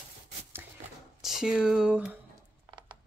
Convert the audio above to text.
Two.